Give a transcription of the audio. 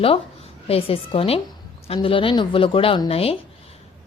వేసేసుకొని అందులోనే నువ్వులు కూడా ఉన్నాయి.